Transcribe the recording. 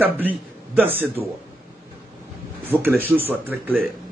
Établi dans ses droits. Il faut que les choses soient très claires.